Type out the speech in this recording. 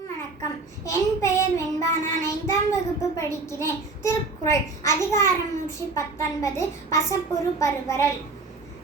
வணக்கம். என் பெயர் வெண்பா. நான் 5ஆம் வகுப்பு படிக்கிறேன். திருக்குறள் அதிகாரம் 119, பசப்புறு பருவரல்.